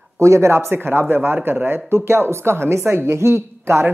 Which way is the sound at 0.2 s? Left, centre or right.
Right.